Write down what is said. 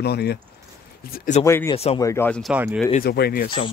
On here. It's a way near somewhere, guys. I'm telling you, it is a way near somewhere.